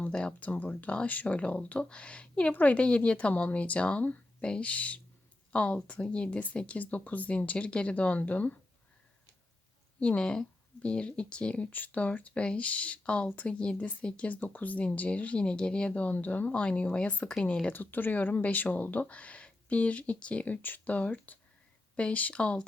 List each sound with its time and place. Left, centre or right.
0.0 s speech: centre
10.0 s speech: centre
17.7 s speech: left